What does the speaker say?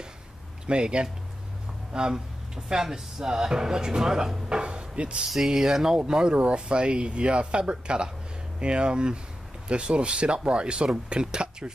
It's me again. I found this electric motor. It's an old motor off a fabric cutter. They sort of sit upright. You sort of can cut through.